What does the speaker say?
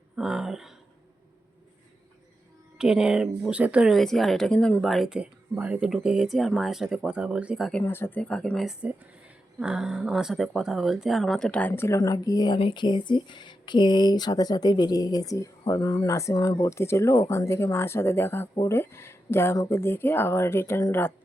আর ট্রেনের বসে তো রয়েছি, আর এটা কিন্তু আমি বাড়িতে বাড়িতে ঢুকে গেছি। আর মায়ের সাথে কথা বলছি, কাকিমার সাথে, কাকিমা এসছে আমার সাথে কথা বলতে। আর আমার তো টাইম ছিল না, গিয়ে আমি খেয়েছি, খেয়েই সাথে সাথেই বেরিয়ে গেছি। নার্সিংহোমে ভর্তি ছিল, ওখান থেকে মায়ের সাথে দেখা করে জামাইবাবুকে দেখে আবার রিটার্ন রাত।